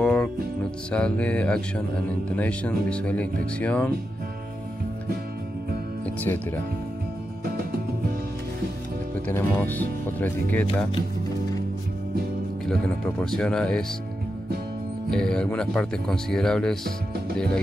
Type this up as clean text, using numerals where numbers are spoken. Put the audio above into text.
Work, Nutsale, Action and Intonation, Visual Inspección, etc. Después tenemos otra etiqueta que lo que nos proporciona es algunas partes considerables de la